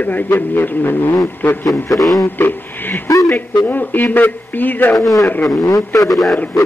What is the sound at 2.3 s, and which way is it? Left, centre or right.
Speech, left.